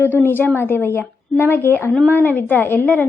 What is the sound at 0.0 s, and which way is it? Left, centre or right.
A woman's voice, left.